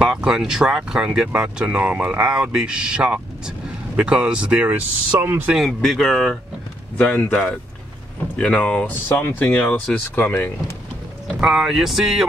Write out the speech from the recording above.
Back on track and get back to normal. I would be shocked because there is something bigger than that. You know, something else is coming. You see, you